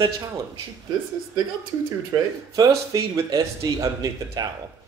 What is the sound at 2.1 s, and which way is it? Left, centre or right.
Speech, right.